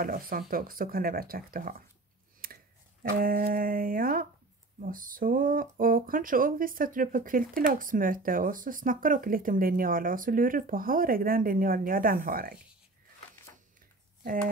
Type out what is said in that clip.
Og sånt òg, så kan det være kjekt å ha. Ja, og kanskje òg hvis at du er på kviltelagsmøte, og så snakker dere litt om linjaler, og så lurer du på: Har jeg den linjalen? Ja, den har jeg.